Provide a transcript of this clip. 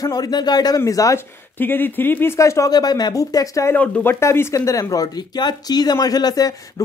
Original का item है मिजाज, ठीक है जी। 3 पीस का स्टॉक है भाई महबूब टेक्सटाइल, और दुपट्टा भी इसके अंदर एम्ब्रॉयडरी। क्या चीज़ है माशाल्लाह से।